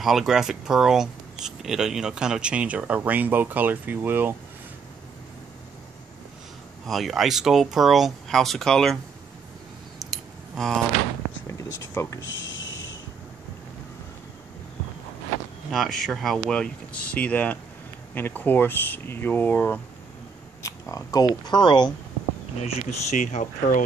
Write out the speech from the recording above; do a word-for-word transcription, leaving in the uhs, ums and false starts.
Holographic pearl. It'll, you know, kind of change a, a rainbow color, if you will. Uh, your ice gold pearl, House of Kolor. Um, let's see if I can get this to focus. Not sure how well you can see that. And of course, your uh, gold pearl. And as you can see how pearl